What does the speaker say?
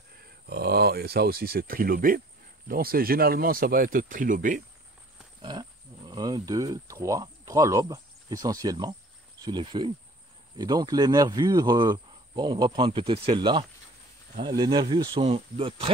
Oh, et ça aussi, c'est trilobé. Donc, généralement, ça va être trilobé. Hein? 1, 2, 3, 3 lobes, essentiellement, sur les feuilles. Et donc, les nervures, bon, on va prendre peut-être celle-là. Hein, les nervures sont très